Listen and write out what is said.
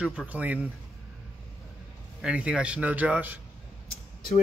Super clean. Anything I should know, Josh?